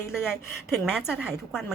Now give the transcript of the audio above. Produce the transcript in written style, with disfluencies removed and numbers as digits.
รื่อยๆ ถึงแม้จะถ่ายทุกวัน